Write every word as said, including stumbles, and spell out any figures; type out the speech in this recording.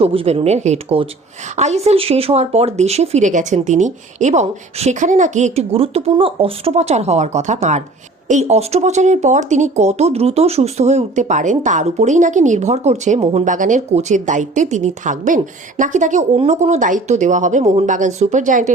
সবুজ মেরুনের head coach. ISL শেষ হওয়ার পর দেশে ফিরে গেছেন তিনি এবং সেখানে নাকি একটি গুরুত্বপূর্ণ অস্ত্রোপচার হওয়ার কথা তাঁর। এই অস্ত্রোপচারের পর তিনি কত দ্রুত সুস্থ হয়ে উঠতে পারেন, তার উপরেই নাকি নির্ভর করছে মোহনবাগানের কোচের দায়িত্বে তিনি থাকবেন নাকি তাকে অন্য কোনো দায়িত্ব দেওয়া হবে মোহনবাগান সুপার জায়ান্টের।